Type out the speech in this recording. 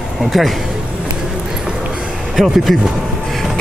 Okay. Healthy people.